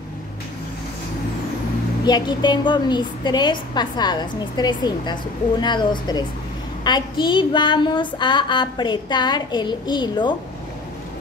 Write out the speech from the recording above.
Y aquí tengo mis tres pasadas, mis tres cintas. 1, 2, 3. Aquí vamos a apretar el hilo.